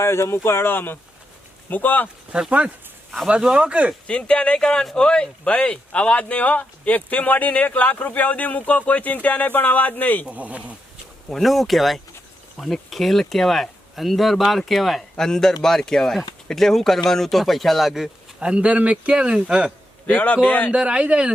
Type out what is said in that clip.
આવ્યો છે, મૂકો હેડો આમાં મૂકો. સરપંચ, આ બાજુ આવો કે. ચિંતા નહીં કરવાની. ઓય ભાઈ, અવાજ નહીં હો. એક થી મોડીને 1 લાખ રૂપિયા સુધી મૂકો, કોઈ ચિંતા નહીં, પણ અવાજ નહીં. ઓને શું કહેવાય? મને ખેલ કહેવાય, અંદર બાર કહેવાય. અંદર બાર કહેવાય, એટલે શું કરવાનું તો પૈસા લાગે? અંદર મેં કે ને હા. એકો લેવડો બે. અંદર આવી જાય ને.